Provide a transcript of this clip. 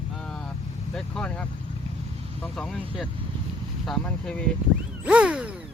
เลคคอนครับ 2217 3,000 kV.